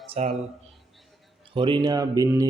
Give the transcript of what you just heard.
চাল, হরিণা, বিন্নি।